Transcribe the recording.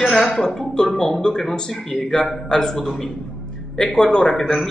Dichiarato a tutto il mondo che non si piega al suo dominio. Ecco allora che dal